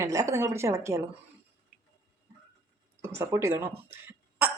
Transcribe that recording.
അല്ല, അപ്പോൾ നിങ്ങൾ പിടിച്ച് ഇളക്കിയാലോ? സപ്പോർട്ട് ചെയ്തോണോ?